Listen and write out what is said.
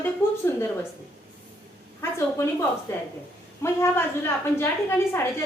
खूप सुंदर बसते. हा चौकोनी बॉक्स तयार केला. मग ह्या बाजूला आपण ज्या ठिकाणी 4.5.